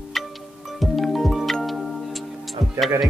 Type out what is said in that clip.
अब क्या करेंगे?